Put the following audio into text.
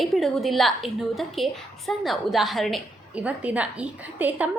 ಬಿಡುವುದಿಲ್ಲ ಎನ್ನುವುದಕ್ಕೆ ಸಣ್ಣ ಉದಾಹರಣೆ ಇವತ್ತಿನ ಈ ಕಥೆ. ತಮ್ಮ.